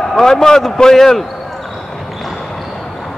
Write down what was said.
Hai mă, după el!